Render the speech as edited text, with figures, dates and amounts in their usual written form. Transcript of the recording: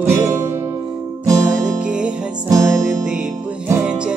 प्यार के हजार दीप हैं।